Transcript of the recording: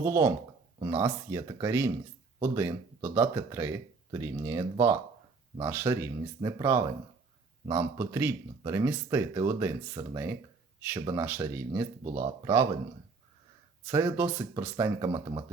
Головоломка. У нас є така рівність. 1 додати 3 дорівнює 2. Наша рівність неправильна. Нам потрібно перемістити один сірник, щоб наша рівність була правильною. Це є досить простенька математична.